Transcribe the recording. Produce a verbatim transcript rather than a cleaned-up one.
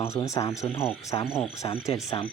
ศูนย์ สาม ศูนย์ หก สาม หก สาม เจ็ด สาม